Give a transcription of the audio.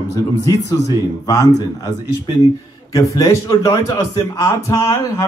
Sind, um sie zu sehen. Wahnsinn. Also ich bin geflasht und Leute aus dem Ahrtal.